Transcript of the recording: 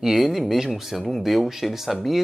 E ele, mesmo sendo um deus, ele sabia